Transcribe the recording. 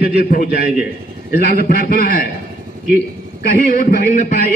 पहुंच जाएंगे। इसलिए आपसे प्रार्थना है कि कहीं वोट भागने पाए।